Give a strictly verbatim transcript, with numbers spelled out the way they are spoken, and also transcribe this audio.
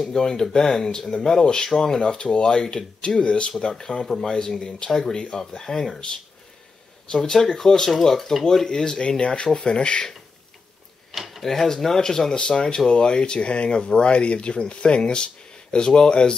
Going to bend, and the metal is strong enough to allow you to do this without compromising the integrity of the hangers. So if we take a closer look, the wood is a natural finish, and it has notches on the side to allow you to hang a variety of different things, as well as